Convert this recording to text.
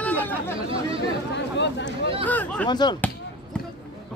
Suman sir.